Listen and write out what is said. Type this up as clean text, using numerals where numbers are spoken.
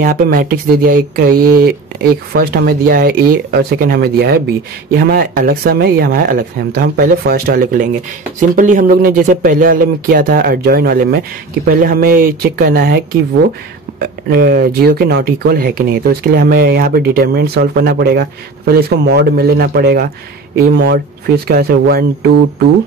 यहाँ पे मैट्रिक्स दे दिया, एक फर्स्ट हमें दिया है ए और सेकंड हमें दिया है बी। ये हमारा अलग सम है, ये हमारा अलग सम। तो हम पहले फर्स्ट वाले को लेंगे। सिंपली हम लोग ने जैसे पहले वाले में किया था एडजॉइंट वाले में कि पहले हमें चेक करना है कि वो जीरो के not equal है कि नहीं। तो इसके लिए हमें यहाँ पे डिटर्मिनेंट सॉल्व करना पड़ेगा। तो पहले इसको मॉड में लेना पड़ेगा, ए मॉड, फिर इसका ऐसे 1 2 2।